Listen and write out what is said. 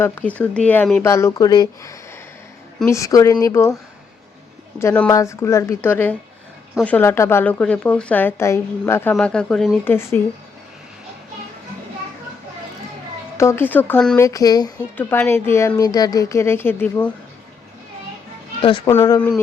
সব কিছু দিয়ে আমি ভালো করে মিক্স করে নিব, যেন মাছগুলোর ভিতরে মশলাটা ভালো করে পৌঁছায়, তাই মাখা মাখা করে নিতেছি। তো কিছুক্ষণ মেখে একটু পানি দিয়ে আমি এটা ঢেকে রেখে দিব 10-15 মিনিট।